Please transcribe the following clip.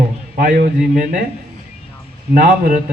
પાયોજી મેને નામ રતન.